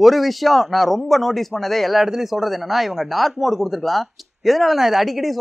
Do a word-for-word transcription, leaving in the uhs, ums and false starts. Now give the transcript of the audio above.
ஒரு விஷயம் நான் ரொம்ப நோட்டீஸ் பண்ணதே எல்லா இடத்துலையும் சொல்றது என்னன்னா, இவங்க டார்க் மோட் கொடுத்துருக்கலாம். எதனால நான் இதை அடிக்கடி.